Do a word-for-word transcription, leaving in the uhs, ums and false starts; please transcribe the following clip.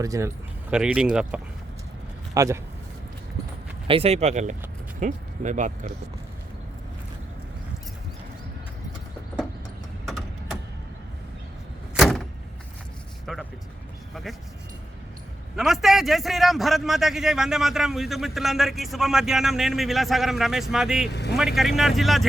Original ఒక reading తప్ప. आजा, ऐसा ही पकड़ ले, हम्म? मैं बात कर दूँ। थोड़ा पीछे। ఓకే, నమస్తే, జై శ్రీరామ్, భరత్ మాతాకి జై, వందే మాతరం. యూట్యూబ్ మిత్రులందరికీ శుభ మధ్యాహ్నం. నేను మీ విలాసాగరం రమేష్. మాది ఉమ్మడి కరీంనగర్ జిల్లా.